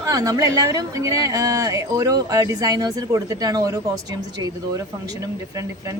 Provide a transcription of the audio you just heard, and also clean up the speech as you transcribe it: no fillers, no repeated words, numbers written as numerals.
നമ്മളെല്ലാവരും ഇങ്ങനെ ഓരോ ഡിസൈനേഴ്സിന് കൊടുത്തിട്ടാണ് ഓരോ കോസ്റ്റ്യൂംസ് ചെയ്തത്. ഓരോ ഫംഗ്ഷനും ഡിഫറെൻറ്റ് ഡിഫറെൻറ്റ്.